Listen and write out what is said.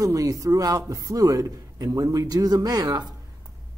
Throughout the fluid, and when we do the math,